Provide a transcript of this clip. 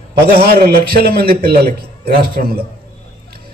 16 లక్షల మంది పిల్లలకి రాష్ట్రంలో.